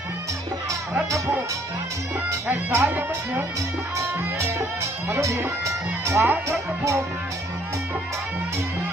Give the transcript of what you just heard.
รัฐภูมิ แข้งซ้ายยังไม่ถึง มนุษย์หินขวารัฐภูมิ